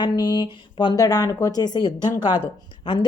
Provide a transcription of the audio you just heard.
పొందడానికో చేసే యుద్ధం కాదు.